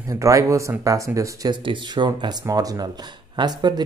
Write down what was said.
Drivers and passengers' chest is shown as marginal. As per the